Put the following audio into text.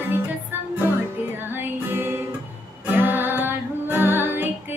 कसम लौट आइए, प्यार हुआ एक।